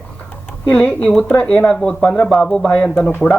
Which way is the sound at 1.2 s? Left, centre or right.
Left.